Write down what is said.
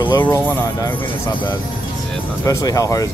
Low rolling on Dino Queen, that's not bad. Yeah, it's not Especially how hard it's